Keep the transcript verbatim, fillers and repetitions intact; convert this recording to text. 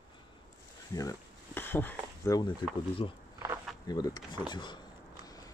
Nie wiem. Wełny tylko dużo. Nie będę tam wchodził.